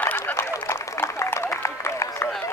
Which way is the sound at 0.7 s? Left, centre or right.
Left.